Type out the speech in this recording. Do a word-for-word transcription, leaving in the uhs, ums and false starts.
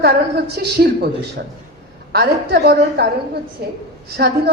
কারণ হচ্ছে শিল্প দূষণ। আরেকটা বড় কারণ হচ্ছে স্বাধীনতা।